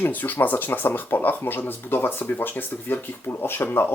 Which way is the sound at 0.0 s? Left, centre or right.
Left.